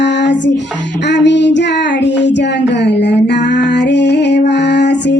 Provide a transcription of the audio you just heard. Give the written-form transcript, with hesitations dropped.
વાસી, અમે ઝાડી જંગલના રે વાસી.